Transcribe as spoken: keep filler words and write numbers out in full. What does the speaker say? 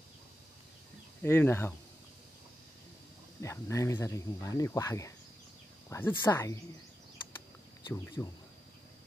Êm là hồng. Đẹp nay mới gia đình không bán đi quả kìa. Quả rất sai. Chùm chùm.